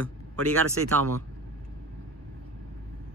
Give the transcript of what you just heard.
What do you got to say, Tama?